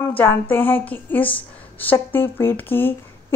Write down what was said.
हम जानते हैं कि इस शक्तिपीठ की।